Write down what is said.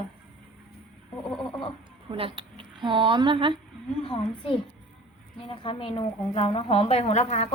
โอ้โอ้โอ้โอ้ พูดนะหอมนะคะ หอมสิ นี่นะคะ เมนูของเราเนาะหอมใบโหระพา